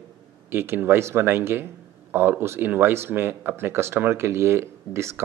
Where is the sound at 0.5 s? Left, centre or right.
Right.